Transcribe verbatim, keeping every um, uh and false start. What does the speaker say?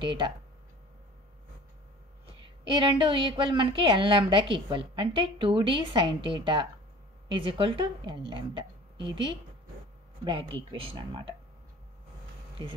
Theta. ఈ రెండు equal మనకి ఎన్ ల్యాండాకి ఈక్వల్. అంటే two d sine theta is equal to n lambda. ఇది బ్రాగ్ ఈక్వేషన్ అనమాట.